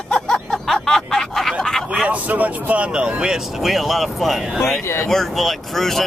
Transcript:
We had so much fun though. We had a lot of fun. Right? We did. We're like cruising.